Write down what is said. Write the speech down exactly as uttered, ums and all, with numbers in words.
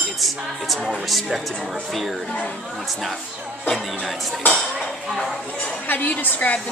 It's, it's more respected and revered when it's not in the United States. How do you describe the